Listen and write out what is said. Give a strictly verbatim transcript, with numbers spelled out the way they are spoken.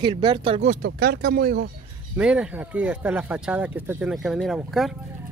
Gilberto Augusto Cárcamo, hijo. Mire, aquí está la fachada que usted tiene que venir a buscar.